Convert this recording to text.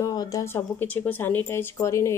ଅଦା ସବୁକିଛିକୁ ସାନିଟାଇଜ୍ କରିନେଇ।